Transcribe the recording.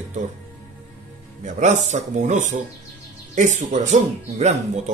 Me abraza como un oso, es su corazón un gran motor.